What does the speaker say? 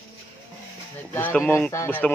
Gusto mong